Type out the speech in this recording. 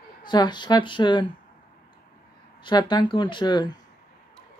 So, schreib schön. Schreib danke und schön.